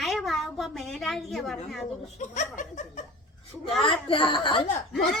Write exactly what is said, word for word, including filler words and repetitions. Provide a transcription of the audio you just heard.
പ്രായമാകുമ്പോ മേലാഴിക പറഞ്ഞ അതൊരു സുമാറാകത്തില്ല. അല്ല.